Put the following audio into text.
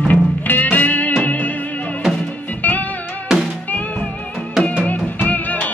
(no speech)